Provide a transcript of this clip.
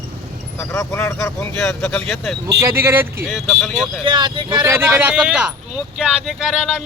तक्रार कोणाकडे करा, कोण दखल घेत नाही. मुख्य अधिकारी आहेत की? हे दखल घेत नाही. मुख्य अधिकारी असतात का? मुख्य अधिकाऱ्याला.